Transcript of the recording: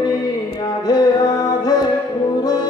आधे आधे पूरे।